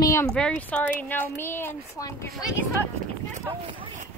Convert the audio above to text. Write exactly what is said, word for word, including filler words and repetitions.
Me, I'm very sorry. No, me and Slime Gamer. Wait, it's not. It's gonna stop recording.